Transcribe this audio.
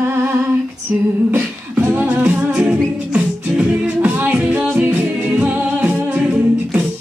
Back to us. I love you much.